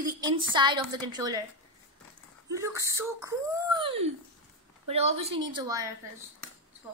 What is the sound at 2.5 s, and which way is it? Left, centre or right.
A woman's voice, centre.